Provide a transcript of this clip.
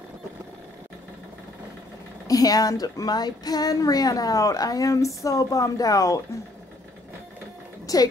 And my pen ran out. I am so bummed out. Take